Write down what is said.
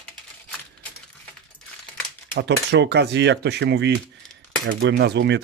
A to przy okazji, jak to się mówi, jak byłem na złomie,